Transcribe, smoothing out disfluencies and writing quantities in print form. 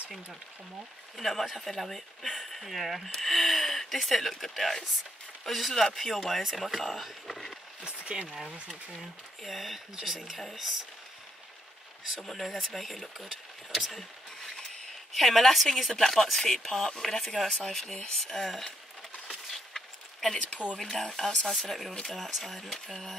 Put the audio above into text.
Thing don't come off. You know, I might have to allow it. Yeah. This don't look good, guys. I just look like pure wires in my car. Just stick it in there or something. Yeah, just in case someone knows how to make it look good. You know what I'm saying? Okay, my last thing is the black box fitted part, but we'd have to go outside for this. And it's pouring down outside, so I don't really want to go outside, I'm not gonna lie.